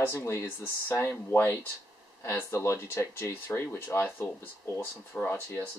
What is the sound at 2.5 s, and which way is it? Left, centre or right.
Speech, left.